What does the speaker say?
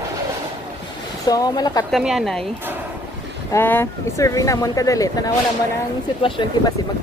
So, malakat kami anay. I-survey namon kadali. Tan-awon namon ang sitwasyon kay basi.